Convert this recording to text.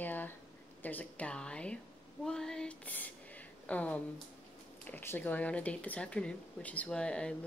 Yeah, there's a guy. What? Actually going on a date this afternoon, which is why I